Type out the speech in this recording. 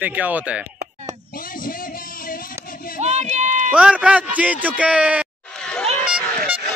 क्या होता है और मैच जीत चुके।